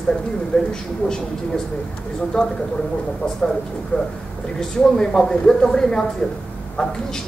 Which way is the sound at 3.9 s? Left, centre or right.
Left.